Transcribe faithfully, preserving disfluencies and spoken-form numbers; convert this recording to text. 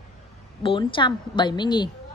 bốn trăm bảy mươi nghìn.